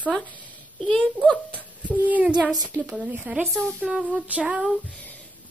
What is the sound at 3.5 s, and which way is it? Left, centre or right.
Speech, centre.